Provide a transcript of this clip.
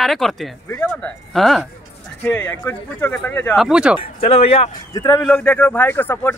अरे करते हैं। वीडियो बन रहा है। हाँ। यार, कुछ पूछोगे तभी जवाब। हाँ पूछो। चलो भैया, जितना भी लोग देख रहे हो भाई को सपोर्ट।